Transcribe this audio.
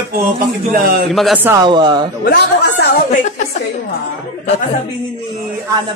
Po, paki-vlog. Yung mag-asawa. Wala akong asawa, fake news kayo ha. Baka sabihin ni Ana.